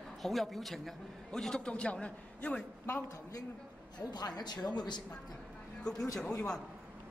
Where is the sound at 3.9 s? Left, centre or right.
Left.